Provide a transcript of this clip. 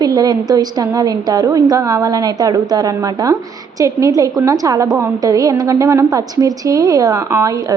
పిల్లలు ఎంతో ఇష్టంగా తింటారు. ఇంకా కావాలని అయితే అడుగుతారనమాట. చట్నీ లేకున్నా చాలా బాగుంటుంది. ఎందుకంటే మనం పచ్చిమిర్చి ఆయిల్.